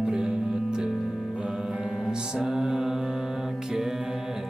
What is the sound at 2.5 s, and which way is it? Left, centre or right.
Music, centre.